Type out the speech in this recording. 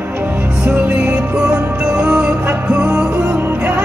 Sulit untuk aku.